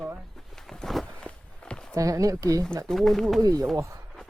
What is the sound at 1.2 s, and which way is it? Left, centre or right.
Walk, centre.